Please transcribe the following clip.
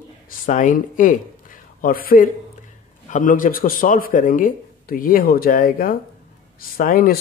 sine A। और फिर हम लोग जब इसको सॉल्व करेंगे तो ये हो जाएगा साइन।